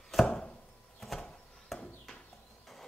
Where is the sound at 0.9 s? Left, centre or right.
Centre.